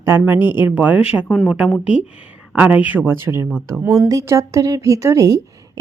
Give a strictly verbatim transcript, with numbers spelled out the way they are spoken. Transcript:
তার মানে এর বয়স এখন মোটামুটি আড়াইশো বছরের মতো। মন্দির চত্বরের ভিতরেই।